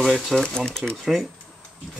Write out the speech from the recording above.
Elevator 1, 2, 3.